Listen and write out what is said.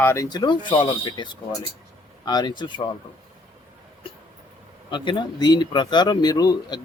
6 ఇంచులు షోల్డర్ పెట్టేసుకోవాలి. 6 ఇంచులు షోల్డర్. ఓకేనా? దీని ప్రకారం మీరు.